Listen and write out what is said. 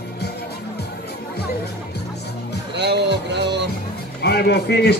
Bravo, bravo. Ajmo, finish.